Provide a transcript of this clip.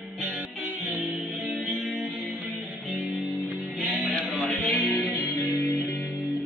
Voy a probar esto.